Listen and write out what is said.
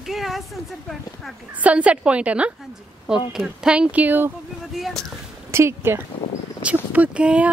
Sunset point है ना? हाँ जी। Okay, thank you. ठीक है। छुप गया।